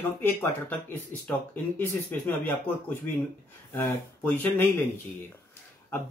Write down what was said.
कम एक क्वार्टर तक इस स्टॉक इस स्पेस में अभी आपको कुछ भी पोजीशन नहीं लेनी चाहिए। अब।